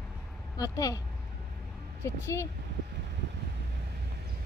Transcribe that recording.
어때? 좋지?